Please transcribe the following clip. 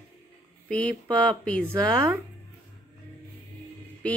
P for pizza.